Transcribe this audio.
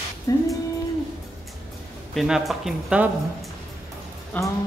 Pinapakintab ang